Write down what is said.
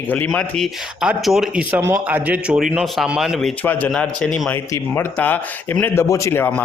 ગલીમાંથી આ ચોર ઈસમો આજે ચોરીનો સામાન વેચવા જનાર છે એની માહિતી મળતા એમને દબોચી લેવામાં.